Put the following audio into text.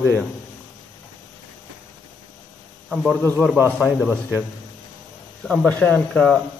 ەیە. ئەم board ە زۆر بە ئاسانی دەبەسترێت. ئەم بەشیان کە.